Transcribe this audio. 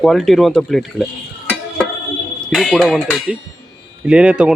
Quality ಇರುವಂಥ ಪ್ಲೇಟ್ಗಳೇ. ಇದು ಕೂಡ 130. ಇಲ್ಲಿ ಏನೇ ತಗೊಂಡು.